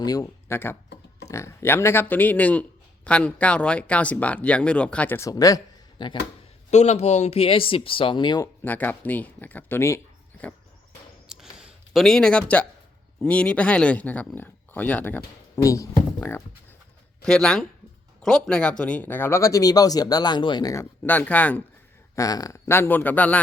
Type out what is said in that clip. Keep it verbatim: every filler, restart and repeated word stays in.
นิ้วนะครับ อ่าย้ำนะครับตัวนี้ พันเก้าร้อยเก้าสิบ บาท ยังไม่รวมค่าจัดส่งเด้อนะครับตู้ลำโพง พี เอช สิบสอง นิ้วนะครับนี่นะครับตัวนี้นะครับ ตัวนี้นะครับจะ มีนี้ไปให้เลยนะครับเนี่ยขออนุญาตนะครับนี่นะครับ เพจหลัง ครบนะครับตัวนี้นะครับแล้วก็จะมีเบ้าเสียบด้านล่างด้วยนะครับ ด้านข้าง อ่าด้านบนกับด้านล่าง